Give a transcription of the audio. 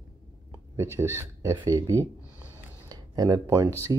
which is FAB, and at point C